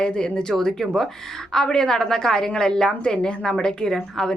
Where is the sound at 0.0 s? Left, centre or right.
Left.